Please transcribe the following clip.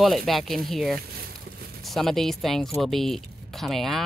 Toilet back in here. Some of these things will be coming out.